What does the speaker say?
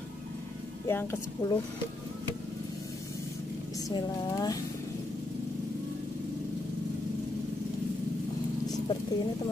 Yang ke-10. Bismillah. Seperti ini teman.